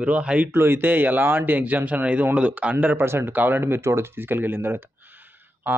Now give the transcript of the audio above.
మీరు హైట్లో అయితే ఎలాంటి ఎగ్జామ్షన్ అనేది ఉండదు, 100%. కావాలంటే మీరు చూడొచ్చు ఫిజికల్కి వెళ్ళిన తర్వాత.